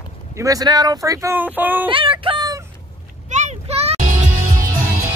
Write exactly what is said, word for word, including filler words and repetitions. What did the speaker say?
You missing out on free food, fool? Better come. Better come.